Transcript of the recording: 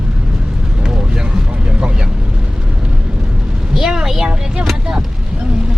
โอ้เอียงกล้องเอียงกล้องเอียง เอียงมาเอียงเลยเจ้ามาเถอะ